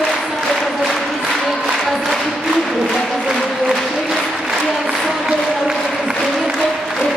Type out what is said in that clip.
Ансамбль казачьей песни «Казачий клуб», руководитель Людмила Шелест и ансамбль народных инструментов.